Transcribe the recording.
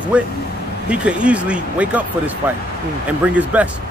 With, he could easily wake up for this fight and bring his best.